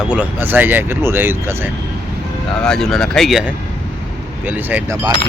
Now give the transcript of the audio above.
બોલો, કસાઈ જાય, કેટલું રહ્યું કસાય. આ બાજુના નખાઈ ગયા છે, પેલી સાઈડના બાકી.